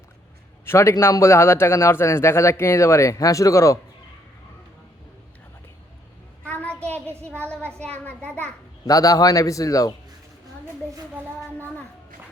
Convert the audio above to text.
সঠিক নাম বলে 1000 টাকা নেওয়ার চ্যালেঞ্জ, দেখা যাক কে নিতে পারে। হ্যাঁ, শুরু করো। আমাকে বেশি ভালোবাসে আমার দাদা। দাদা হয় না, পিছনে যাও। আমাকে বেশি ভালোবাসে নানা।